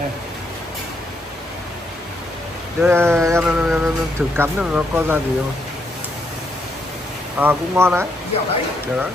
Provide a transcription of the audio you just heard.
Đây, em thử cắn nó có ra gì không? À, cũng ngon đấy. Dẻo đấy. Được đấy.